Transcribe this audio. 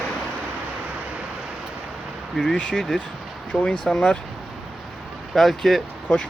Yürüyüş iyidir. Çoğu insanlar belki koşma.